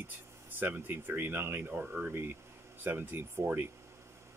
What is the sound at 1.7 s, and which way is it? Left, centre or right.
Speech, centre.